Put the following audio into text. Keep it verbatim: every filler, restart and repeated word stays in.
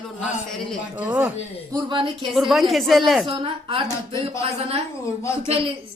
Onlar serilir. Kurban Oh. keseri. Kurbanı keserler. Kurban keserler. Ondan sonra artık büyük kazana Kurban küpeli.